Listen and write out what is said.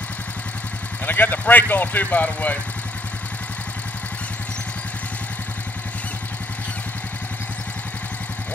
And I got the brake on too, by the way.